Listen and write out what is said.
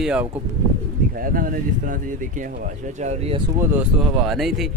आपको दिखाया था मैंने जिस तरह से, ये देखिए हवा चल रही है। सुबह दोस्तों हवा नहीं थी।